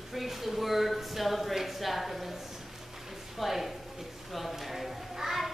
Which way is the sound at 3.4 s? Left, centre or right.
Centre.